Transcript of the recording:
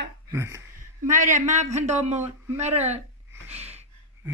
Mere me hinda man, mere.